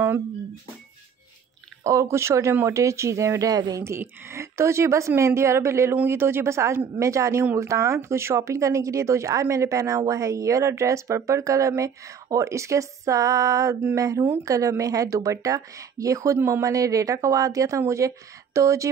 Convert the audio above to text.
और कुछ छोटे मोटे चीज़ें रह गई थी। तो जी बस मेहंदी वगैरह भी ले लूँगी। तो जी बस आज मैं जा रही हूँ मुल्तान कुछ शॉपिंग करने के लिए। तो जी आज मैंने पहना हुआ है ये वाला dress purple colour में और इसके साथ महरून कलर में है दुपट्टा। ये खुद मम्मा ने रेटा करवा दिया था मुझे। तो जी।